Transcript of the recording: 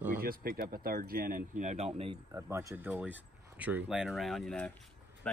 We just picked up a third gen and, you know, don't need a bunch of dualies laying around, you know.